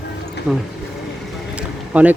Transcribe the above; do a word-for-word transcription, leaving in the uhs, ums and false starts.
হুম। অনেক।